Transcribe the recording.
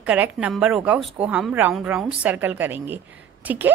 Correct number होगा उसको हम round round circle करेंगे, ठीक है।